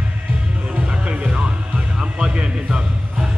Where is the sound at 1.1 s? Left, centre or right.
Right.